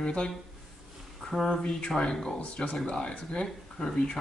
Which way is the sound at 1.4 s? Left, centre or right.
Centre.